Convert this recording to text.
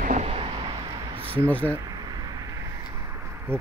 すいません。